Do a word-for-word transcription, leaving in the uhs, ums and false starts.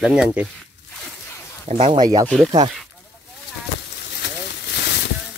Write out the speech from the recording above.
Lắm nha anh chị. Em bán mai giảo Thủ Đức ha.